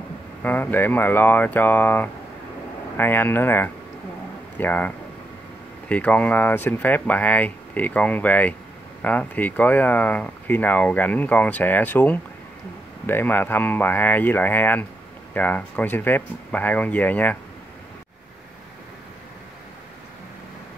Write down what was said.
Đó, để mà lo cho hai anh nữa nè. Dạ. Thì con xin phép bà hai thì con về. Đó, thì có khi nào rảnh con sẽ xuống để mà thăm bà hai với lại hai anh. Dạ, con xin phép bà hai con về nha.